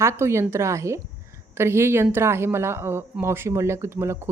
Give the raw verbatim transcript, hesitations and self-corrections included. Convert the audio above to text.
हा तो यंत्र आहे. तर हे यंत्र आहे, मला मावशी म्हणल्या की तुम्हाला खूप.